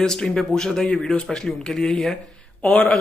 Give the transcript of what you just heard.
Stream पे पूछ रहे थे, ये वीडियो स्पेशली उनके लिए ही है। और।